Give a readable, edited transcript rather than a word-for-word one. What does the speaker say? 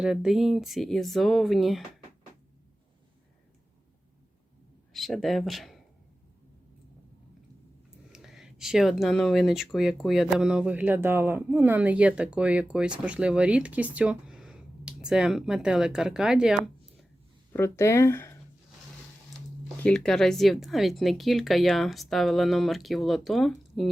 Серединці і зовні. Шедевр. Ще одна новиночка, яку я давно виглядала. Вона не є такою якоюсь, можливо, рідкістю. Це метелик Аркадія. Проте кілька разів, навіть не кілька, я ставила номерки в лото і